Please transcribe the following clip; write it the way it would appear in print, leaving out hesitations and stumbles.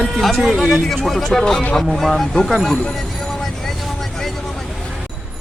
কিনছে এই ছোট ছোট ভ্রাম্যমাণ দোকানগুলো।